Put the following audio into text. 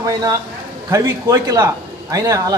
కవి కోకిల అయిన అలా.